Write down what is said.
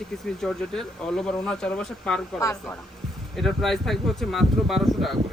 কিসমিস জর্জেটের all over ওনার চারপাশে পার করা আছে। পার করা। এটার প্রাইস থাকবে হচ্ছে মাত্র 1200 টাকা করে।